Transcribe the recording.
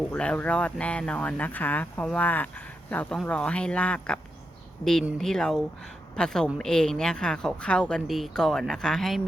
กแล้วรอดแน่นอนนะคะ เพราะว่าเราต้องรอให้รากกับ ดินที่เราผสมเองเนี่ยค่ะ เขาเข้ากันดีก่อนนะคะ ให้